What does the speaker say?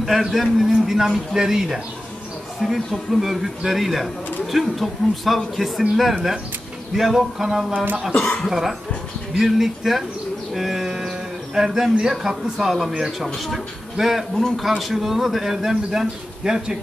Erdemli'nin dinamikleriyle, sivil toplum örgütleriyle, tüm toplumsal kesimlerle diyalog kanallarını açık tutarak birlikte Erdemli'ye katkı sağlamaya çalıştık. Ve bunun karşılığını da Erdemli'den gerçekten.